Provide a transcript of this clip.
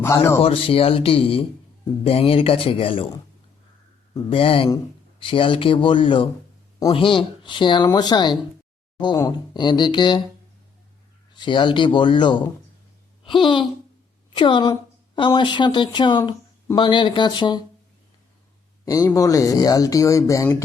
ভালো। তারপর শিয়ালটি ব্যাঙের কাছে গেল। ব্যাঙ শিয়ালকে বলল, ওহে শিয়াল মশাই, এদিকে। শিয়ালটি বলল, হ্যাঁ, চল আমার সাথে চল বাঘের কাছে। এই বলে শিয়ালটি ওই ব্যাঙটি।